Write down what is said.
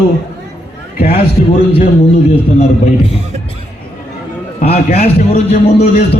Caste గురించే ముందు తీస్తున్నారు బయటికి. ఆ క్యాస్ట్ గురించి ముందు తీస్తున్నారు.